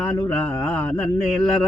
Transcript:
నన్నేళ్ళరా.